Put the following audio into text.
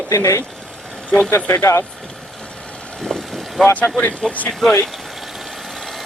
নেই, চলতেছে কাজ। তো আশা করি খুব শীঘ্রই।